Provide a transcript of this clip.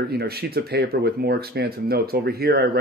sheets of paper with more expansive notes. Over here, I